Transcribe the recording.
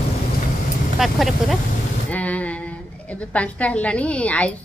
ପାଖରେ ପୁରା। ଏବେ 5ଟା ହେଲାଣି। ଆୟୁଷ।